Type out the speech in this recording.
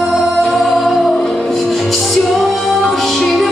Все живет.